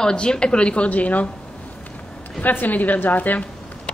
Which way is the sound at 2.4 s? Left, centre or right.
Left.